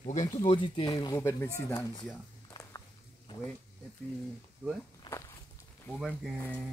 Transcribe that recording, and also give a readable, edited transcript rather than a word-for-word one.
Mo gen tout komodité, mo bèt médisinal isi-a. Wi, épi, wè. Mo menm gen.